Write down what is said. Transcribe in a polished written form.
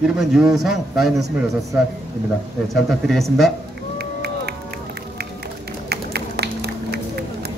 이름은 유성, 나이는 26살입니다. 네, 잘 부탁드리겠습니다.